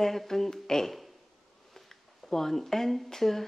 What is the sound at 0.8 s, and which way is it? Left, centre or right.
Speech, centre.